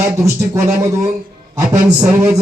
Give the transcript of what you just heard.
दृष्टिकोनामधून आपण सर्व.